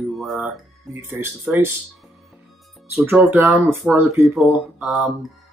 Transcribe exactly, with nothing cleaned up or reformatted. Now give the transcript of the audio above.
uh, meet face to face. So drove down with four other people. Um,